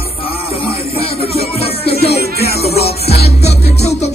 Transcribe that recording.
The mic ravager plus the dough gatherer. Act up and kill the.